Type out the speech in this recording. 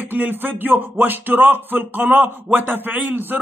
للفيديو واشتراك في القناة وتفعيل زر.